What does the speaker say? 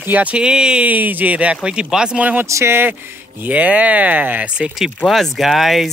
কি আছে? এই যে দেখো, একটি বাস মনে হচ্ছে। ইয়েস, একটি বাস গাইস।